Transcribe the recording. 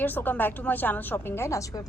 Welcome back to my channel Shopping Guide. আজকে।